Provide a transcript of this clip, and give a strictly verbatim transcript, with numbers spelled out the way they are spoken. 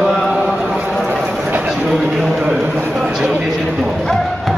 白いユニフォーム、J レジェンド。